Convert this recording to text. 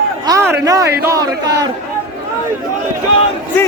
আর নাই দরকার।